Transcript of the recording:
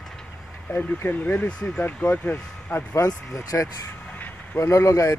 And you can really see that God has advanced the church. We're no longer a